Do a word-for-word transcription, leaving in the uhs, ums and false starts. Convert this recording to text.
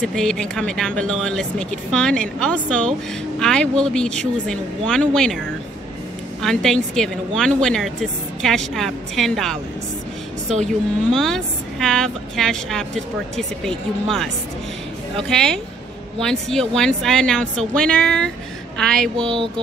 Participate and comment down below, and let's make it fun. And also, I will be choosing one winner on Thanksgiving, one winner to Cash App ten dollars. So you must have Cash App to participate. You must. Okay? Once you once I announce a winner, I will go.